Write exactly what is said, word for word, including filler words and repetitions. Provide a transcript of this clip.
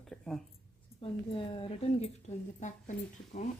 இப்போ வந்து return gift வந்து பேக் பண்ணிகிட்ருக்கோம்.